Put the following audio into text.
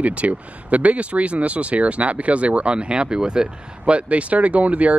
To. The biggest reason this was here is not because they were unhappy with it, but they started going to the